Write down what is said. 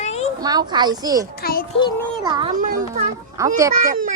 มาเอาไข่สิ ไข่ที่นี่เหรอ มัน เอาเก็บเก็บ